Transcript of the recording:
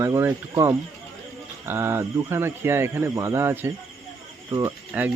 আনাগোনা একটু কম। আর দুখানা খেয়া এখানে বাঁধা আছে। তো এক।